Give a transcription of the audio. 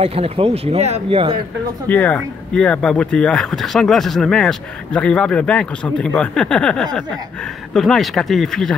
Kind of close, you know? Yeah, but it looks okay. Yeah, but with the sunglasses and the mask, it's like you're robbing a bank or something. But look nice. Got the feet.